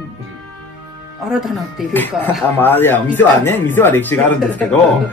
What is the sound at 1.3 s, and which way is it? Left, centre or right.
A man's voice, centre.